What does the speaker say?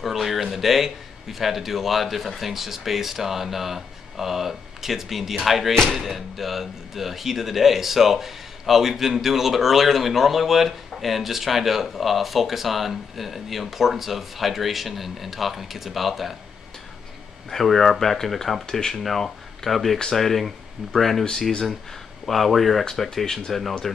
Earlier in the day, we've had to do a lot of different things just based on kids being dehydrated and the heat of the day. So we've been doing a little bit earlier than we normally would, and just trying to focus on the importance of hydration and talking to kids about that. Here we are back into competition now. Got to be exciting, brand new season. What are your expectations heading out there?